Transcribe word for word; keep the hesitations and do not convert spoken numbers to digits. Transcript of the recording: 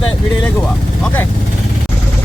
വീഡിയോയിലേക്ക് പോവാം. ഓക്കെ.